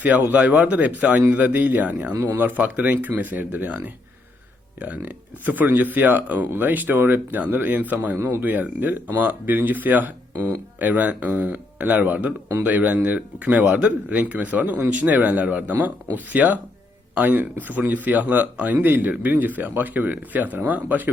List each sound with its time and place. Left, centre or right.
0.0 s a man's voice: right